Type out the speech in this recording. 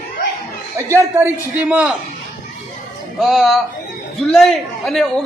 11 તારીખ સુધીમાં જુલાઈ અને